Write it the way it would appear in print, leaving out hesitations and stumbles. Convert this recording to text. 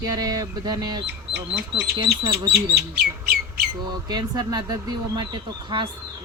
અત્યારે બધાને most of cancer વધી રહ્યું છે, તો કેન્સરના દર્દીઓ માટે તો ખાસ.